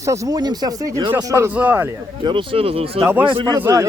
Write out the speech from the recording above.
Созвонимся, встретимся в спортзале. Я ще раз говорю, Давай в спортзале.